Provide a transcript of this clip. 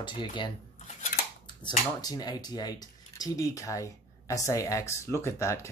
To you again. It's a 1988 TDK SAX. Look at that.